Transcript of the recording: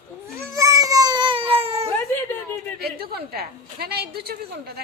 এদ্দু কোনটা? ওখানে এদ্দু ছবি কোনটা?